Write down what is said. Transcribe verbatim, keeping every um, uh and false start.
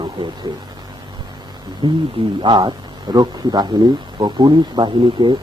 হয়েছে। বিডিআর, রক্ষী বাহিনী ও পুলিশ বাহিনীকে।